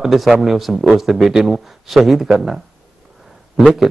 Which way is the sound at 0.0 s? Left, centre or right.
Centre.